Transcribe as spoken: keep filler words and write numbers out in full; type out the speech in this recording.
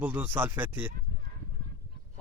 Buldun Salfeti'yi?